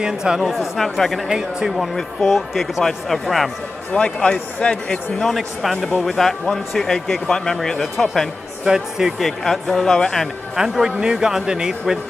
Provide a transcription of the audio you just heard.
Internals, the Snapdragon 821 with 4 gigabytes of RAM. Like I said, it's non-expandable with that 128 gigabyte memory at the top end, 32 gig at the lower end. Android Nougat underneath with